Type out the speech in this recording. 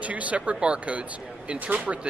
Two separate barcodes, interpret the